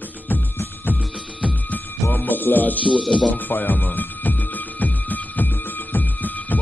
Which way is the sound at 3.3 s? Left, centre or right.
Left.